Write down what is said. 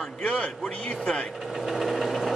Good. What do you think?